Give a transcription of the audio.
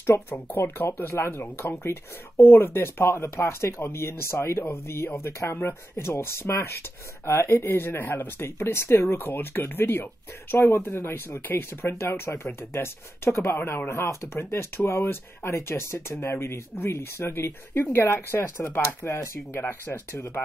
Dropped from quadcopters, landed on concrete. All of this part of the plastic on the inside of the camera is all smashed. It is in a hell of a state, but it still records good video. So I wanted a nice little case to print out, so I printed this. Took about an hour and a half to print this, 2 hours, and it just sits in there really, really snugly. You can get access to the back there, so you can get access to the back.